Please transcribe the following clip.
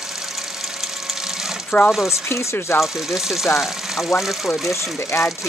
For all those piecers out there, this is a wonderful addition to add to